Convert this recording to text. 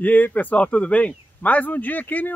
E aí, pessoal, tudo bem? Mais um dia aqui.